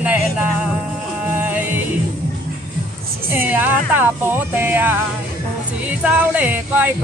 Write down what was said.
Nè này ta bố tè à, bố chỉ giao lệ quay.